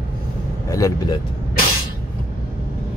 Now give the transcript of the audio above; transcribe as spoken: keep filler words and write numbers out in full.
على البلاد.